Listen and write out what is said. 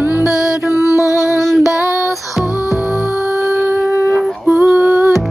But Monmouth Harwood.